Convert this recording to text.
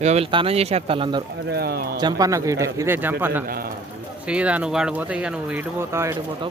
ఇక వీళ్ళు తనం చేసేస్తారు అందరూ. జంపన్నకు ఇటే, ఇదే జంపన్న. సీదా నువ్వు వాడు పోతే ఇక నువ్వు ఇటు పోతావు ఇటు పోతావు.